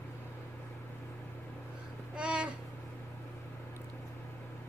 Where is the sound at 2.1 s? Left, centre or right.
Centre.